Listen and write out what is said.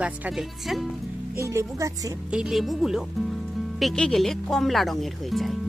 গাছটা দেখছেন, এই লেবু গাছে এই লেবুগুলো পেকে গেলে কমলা রঙের হয়ে যায়।